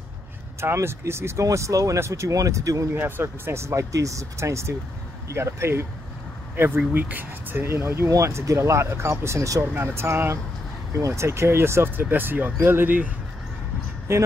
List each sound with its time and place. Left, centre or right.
0.6 s speech: right
2.9 s speech: right
14.1 s speech: right